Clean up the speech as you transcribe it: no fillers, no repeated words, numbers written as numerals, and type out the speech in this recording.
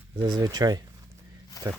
Зазвичай. Так.